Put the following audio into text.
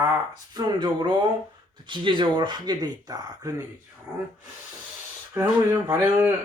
습성적으로 기계적으로 하게 돼 있다. 그런 얘기죠. 그래서 한번 좀 발행을.